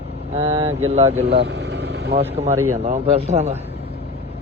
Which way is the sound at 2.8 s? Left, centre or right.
Centre.